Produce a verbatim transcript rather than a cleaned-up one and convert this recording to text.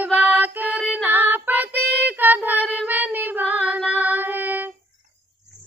सेवा करना पति का धर्म निभाना है।